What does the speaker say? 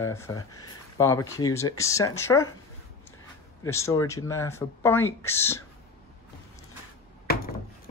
For barbecues, etc. Bit of storage in there for bikes.